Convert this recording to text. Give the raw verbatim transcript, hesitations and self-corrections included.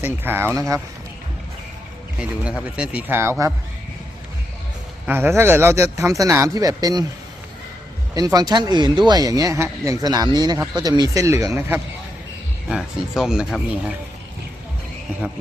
เส้นขาวนะครับ ให้ดูนะครับเป็นเส้นสีขาวครับ อ่าแล้วถ้าเกิดเราจะทำสนามที่แบบเป็น เป็นฟังก์ชันอื่นด้วยอย่างเงี้ยฮะอย่างสนามนี้นะครับ ก็จะมีเส้นเหลืองนะครับ อ่าสีส้มนะครับนี่ฮะ นะครับ